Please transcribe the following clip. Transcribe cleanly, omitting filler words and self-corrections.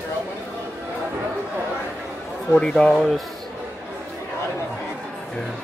$40. Yeah.